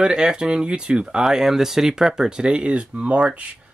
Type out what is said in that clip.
Good afternoon, YouTube. I am the City Prepper. Today is March